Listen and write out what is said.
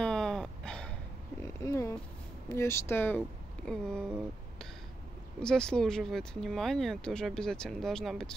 Ну, я считаю, заслуживает внимания, тоже обязательно должна быть.